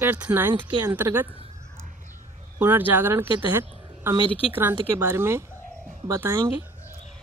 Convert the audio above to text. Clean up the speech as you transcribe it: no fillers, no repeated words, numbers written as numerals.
8th 9th के अंतर्गत पुनर्जागरण के तहत अमेरिकी क्रांति के बारे में बताएंगे।